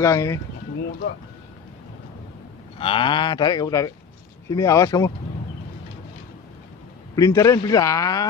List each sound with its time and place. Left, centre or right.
0.0 s speech: centre
2.8 s speech: centre
7.2 s speech: centre